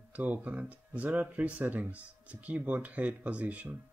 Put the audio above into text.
To open it, there are three settings. The keyboard height position.